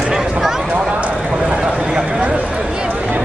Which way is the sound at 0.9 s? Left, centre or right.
Right.